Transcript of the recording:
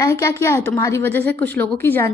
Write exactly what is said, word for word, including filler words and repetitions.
है क्या किया है, तुम्हारी वजह से कुछ लोगों की जान।